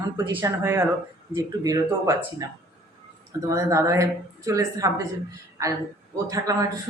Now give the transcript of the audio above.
Position হয়ে গেল যে একটু বেরোতেও পারছি না। তোমাদের দাদাভাই চলে এসছে হাফ ডে, আর ও থাকলে আমার একটু।